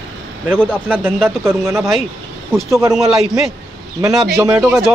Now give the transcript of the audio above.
मेरे को तो अपना धंधा तो करूँगा ना भाई, कुछ तो करूँगा लाइफ में। मैंने अब जोमेटो का जॉब।